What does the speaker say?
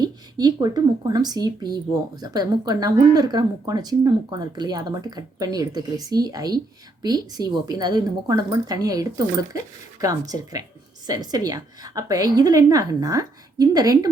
Equal to முக்கோணம் CPO. அப்போ முக்கோணம் நான் உள்ளே இருக்கிற முக்கோணம், சின்ன முக்கோணம் இருக்கு இல்லையா, அதை மட்டும் கட் பண்ணி எடுத்துக்கிறேன். CIP COP, அதாவது இந்த முக்கோணத்தை மட்டும் தனியாக எடுத்து உங்களுக்கு காமிச்சிருக்கிறேன். சரியா? அப்போ இதில் என்ன ஆகுன்னா இந்த ரெண்டு